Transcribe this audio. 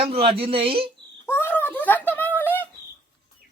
એમ રોજુ નહીં. ઓ રોજુ છે ને તમારો લે.